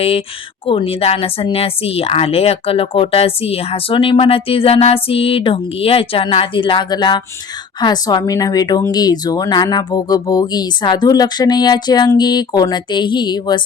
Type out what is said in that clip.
कोणी दान संन्यासी आले अक्कलकोटासी, हसोनी म्हणती जनासी, ढोंगी याच्या नादी लागला. हा स्वामी नव्हे ढोंगी, जो नाना भोग भोगी, साधू लक्षणे याचे अंगी, कोणतेही.